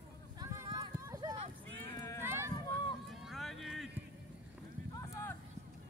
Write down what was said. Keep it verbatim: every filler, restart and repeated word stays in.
Bronić!